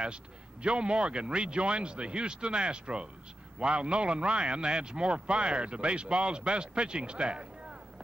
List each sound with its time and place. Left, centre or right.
0.0 s speech: right